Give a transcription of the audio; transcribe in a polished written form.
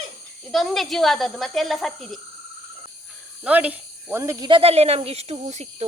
ಇದೊಂದೇ ಜೀವ ಆದದ್ದು, ಮತ್ತೆ ಎಲ್ಲ ಸತ್ತಿದೆ ನೋಡಿ. ಒಂದು ಗಿಡದಲ್ಲೇ ನಮ್ಗೆ ಇಷ್ಟು ಹೂ ಸಿಕ್ತು.